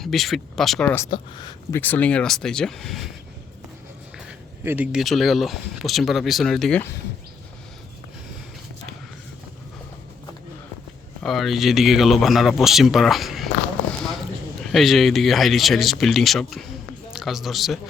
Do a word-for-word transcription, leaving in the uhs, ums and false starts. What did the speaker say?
বিশ ফিট পাশ করা রাস্তা, ব্রিকসোলিংয়ের রাস্তা। এই যে এদিক দিয়ে চলে গেল পশ্চিমপাড়া পিছনের দিকে, আর এই যে এদিকে গেল ভানারা পশ্চিমপাড়া। এই যে এইদিকে হাইরিচ হাইরিচ বিল্ডিং সব কাজ ধরছে।